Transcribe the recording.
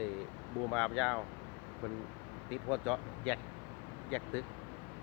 บูมอาร์มยาวเพิ่นติดหัวเจาะแยกตึก